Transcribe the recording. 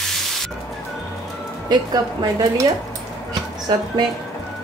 1 cup मैदा लिया, साथ में।